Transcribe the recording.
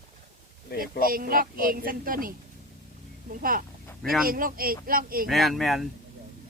เลข เฮ็ดเองล็อกเองซั่นตัวนี้หลวงพ่อ แม่น เฮ็ดเองล็อกเองล็อกเอง แม่นแม่น